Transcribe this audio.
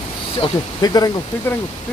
Okay, take that angle, take that angle.